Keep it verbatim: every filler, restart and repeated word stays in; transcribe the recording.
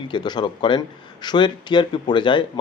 দোষারোপ করেন, শোয়ের টিআরপি পড়ে যায়।